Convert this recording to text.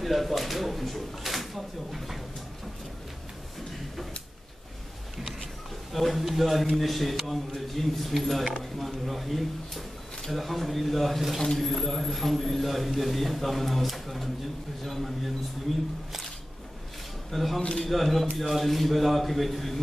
Birer Fatiha okumuş oluruz. Fatiha okumuş olduk. Euzubillahimineşşeytanirracim. Bismillahirrahmanirrahim. Elhamdülillah, elhamdülillah, elhamdülillahillezî etamena ve sekana ve cealna minel muslimin. Elhamdülillahi Rabbil alemin ve akıbetü.